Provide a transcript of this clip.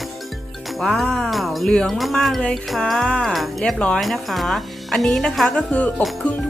ว้าว เหลืองมากๆเลยค่ะ เรียบร้อยนะคะ อันนี้นะคะก็คืออบครึ่ง